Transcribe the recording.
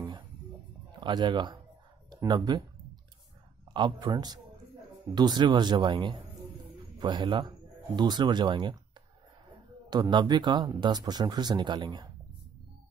आ जाएगा 90। अब फ्रेंड्स दूसरे वर्ष जब आएंगे, पहला दूसरे वर्ष जब आएंगे तो 90 का 10% फिर से निकालेंगे।